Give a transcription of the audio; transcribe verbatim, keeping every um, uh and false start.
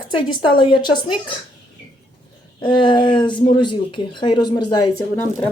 Це дістала я часник е, з морозилки. Хай розмерзається, бо нам треба.